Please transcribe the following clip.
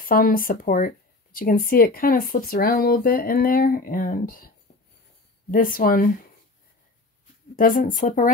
Thumb support. But you can see it kind of slips around a little bit in there, and this one doesn't slip around.